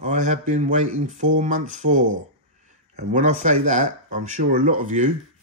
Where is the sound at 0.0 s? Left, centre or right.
Centre.